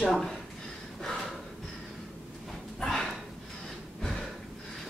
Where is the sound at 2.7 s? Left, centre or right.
Centre.